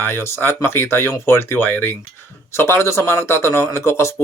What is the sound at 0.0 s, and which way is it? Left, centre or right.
Speech, left.